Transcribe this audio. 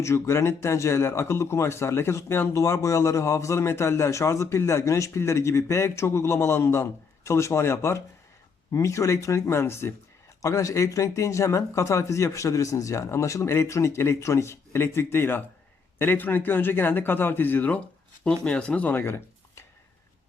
Granit tencereler, akıllı kumaşlar, leke tutmayan duvar boyaları, hafızalı metaller, şarjlı piller, güneş pilleri gibi pek çok uygulama alanından çalışmalar yapar. Mikroelektronik mühendisi. Arkadaşlar, elektronik deyince hemen katı fiziği yapıştırabilirsiniz yani. Anlaşıldı mı? Elektronik, elektronik. Elektrik değil ha. Elektronik görünce genelde katı fiziğidir o. Unutmayasınız ona göre.